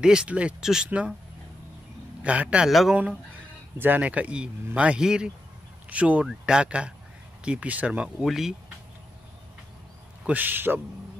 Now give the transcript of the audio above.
देशलाई चुस्न, घाटा लगाउन जानेका यी माहिर चोर डाका केपी शर्मा ओलीको।